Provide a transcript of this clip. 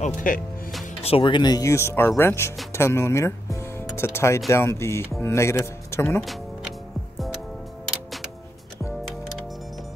Okay, so we're gonna use our wrench, 10 millimeter, to tie down the negative terminal.